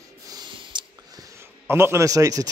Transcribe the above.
I'm not going to say it's a